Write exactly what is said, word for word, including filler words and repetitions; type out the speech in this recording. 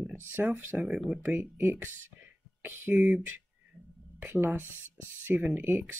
Itself, so it would be x cubed plus seven x.